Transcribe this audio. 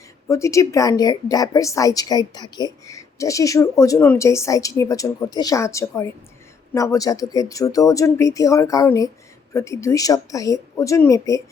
প্রতিটি ব্র্যান্ডের diaper size guide থাকে, যা শিশুর ওজন অনুযায়ী সাইজ নির্বাচন করতে সাহায্য করে। নবজাতকের দ্রুত ওজন বৃদ্ধি হওয়ার কারণে প্রতি 2 সপ্তাহে ওজন মেপে।